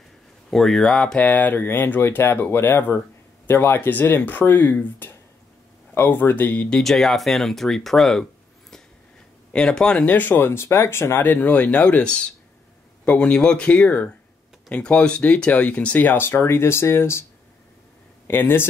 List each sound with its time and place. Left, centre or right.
0.5 s speech: centre
6.8 s speech: centre
10.1 s speech: left
11.3 s speech: centre; by 17.2 s left
18.2 s speech: left